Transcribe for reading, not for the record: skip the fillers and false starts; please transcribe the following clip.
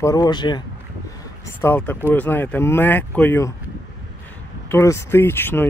Запорожье став такою, знаєте, меккою туристичною.